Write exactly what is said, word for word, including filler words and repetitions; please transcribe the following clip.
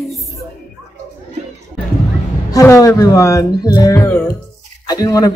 Hello, everyone. Hello. I didn't want to.